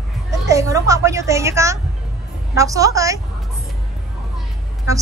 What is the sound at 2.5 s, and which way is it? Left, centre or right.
Speech, centre.